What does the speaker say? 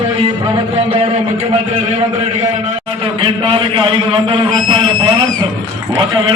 ఈ ప్రభుత్వం గౌరవ ముఖ్యమంత్రి రేవంత్ రెడ్డి గారి నాయకత్వం క్వింటాలకి 500 రూపాయల బోనస్ ఒక.